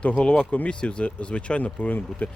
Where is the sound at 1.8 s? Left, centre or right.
Left.